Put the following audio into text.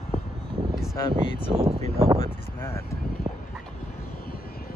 Sabi it's open now, but it's not.